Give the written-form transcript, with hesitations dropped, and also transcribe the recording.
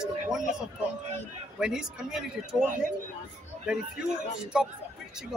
The oneness of God. When his community told him that if you stop preaching